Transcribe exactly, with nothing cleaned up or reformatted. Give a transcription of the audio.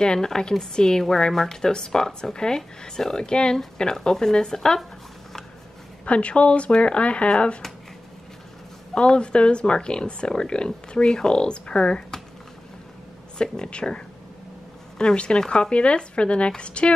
Again, I can see where I marked those spots, okay? So again, I'm gonna open this up, punch holes where I have all of those markings. So we're doing three holes per signature. And I'm just gonna copy this for the next two.